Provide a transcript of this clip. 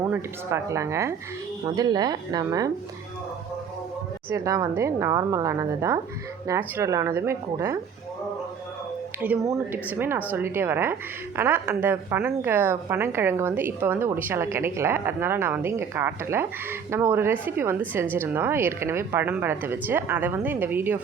3 tips பார்க்கலாங்க. முதல்ல நம்ம இதெல்லாம் வந்து நார்மலானது தான், நேச்சுரலானதுமே கூட. இது 3 டிப்ஸுமே நான் சொல்லிகிட்டே வரேன். ஆனால் அந்த பனங்கிழங்கு வந்து இப்போ வந்து ஒடிஷாவில் கிடைக்கல, அதனால நான் வந்து இங்கே காட்டலை. நம்ம ஒரு ரெசிபி வந்து செஞ்சுருந்தோம் ஏற்கனவே பழம்பழத்தை வச்சு, அதை வந்து இந்த வீடியோ.